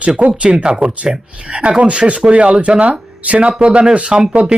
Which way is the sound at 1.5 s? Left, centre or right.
Right.